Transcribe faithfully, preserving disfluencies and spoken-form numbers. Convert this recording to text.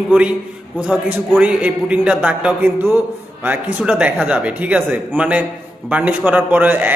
করি, কোথাও কিছু করি, এই পুটিংটার দাগটাও কিন্তু কিছুটা দেখা যাবে, ঠিক আছে। মানে বার্নিশ করার পরে।